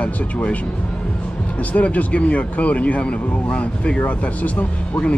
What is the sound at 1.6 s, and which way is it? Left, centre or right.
Speech, left.